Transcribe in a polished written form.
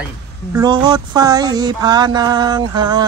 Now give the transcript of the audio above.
รถไฟพานางหา